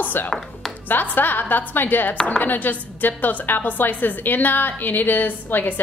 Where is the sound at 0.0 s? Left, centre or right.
Left.